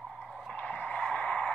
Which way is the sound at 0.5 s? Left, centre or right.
Left.